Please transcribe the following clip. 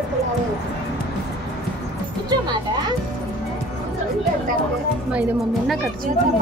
ఇది మా మొన్న కట్టు.